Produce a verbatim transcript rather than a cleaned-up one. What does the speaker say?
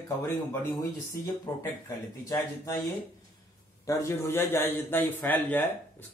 Covering बनी हुई जिससे ये प्रोटेक्ट कर लेती है, चाहे जितना ये टर्जिड हो जाए, चाहे जितना ये फैल जाए।